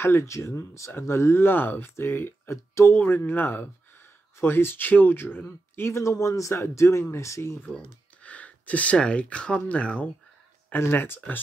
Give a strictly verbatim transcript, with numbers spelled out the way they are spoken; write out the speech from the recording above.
Intelligence and the love, the adoring love for his children, even the ones that are doing this evil, to say, come now and let us